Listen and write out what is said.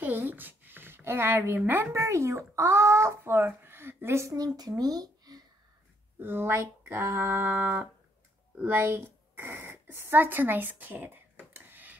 Page, and I remember you all for listening to me like such a nice kid.